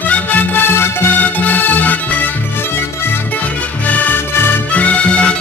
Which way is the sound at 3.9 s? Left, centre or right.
Left.